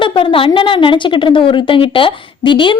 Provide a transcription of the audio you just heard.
பிறந்த அண்ணனா நினைச்சுக்கிட்டு இருந்த ஒருத்தங்கிட்ட திடீர்னு.